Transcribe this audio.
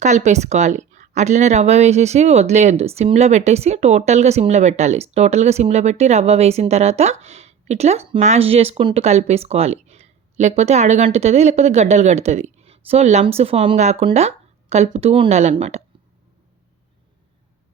కలిపేసుకోవాలి. అట్లనే రవ్వ వేసేసి వదిలేయొద్దు, సిమ్లో పెట్టేసి టోటల్గా సిమ్లో పెట్టాలి. టోటల్గా సిమ్లో పెట్టి రవ్వ వేసిన తర్వాత ఇట్లా మ్యాష్ చేసుకుంటూ కలిపేసుకోవాలి. లేకపోతే అడుగంటుతుంది, లేకపోతే గడ్డలు కడుతుంది. So lumps form కాకుండా కలుపుతూ ఉండాలన్నమాట.